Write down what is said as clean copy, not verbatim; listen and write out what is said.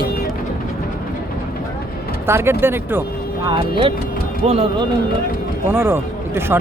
Target দেন একটু। Target 15। 15 একটু short.